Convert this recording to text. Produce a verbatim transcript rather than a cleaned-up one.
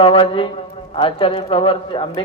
बाबाजी, आचार्य प्रवर श्री आंबे.